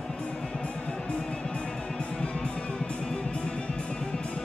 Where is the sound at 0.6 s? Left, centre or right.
Left.